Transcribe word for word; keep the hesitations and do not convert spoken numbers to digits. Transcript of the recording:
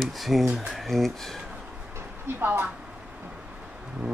Eighteen, eight. 一包啊？